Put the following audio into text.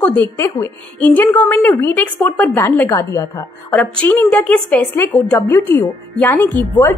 को देखते हुए इंडियन गवर्नमेंट ने वीट एक्सपोर्ट पर बैन लगा दिया था और अब चीन इंडिया के इस फैसले को WTO यानी कि वर्ल्ड